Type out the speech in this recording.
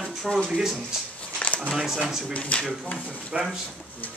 Probably isn't a nice answer we can feel confident about.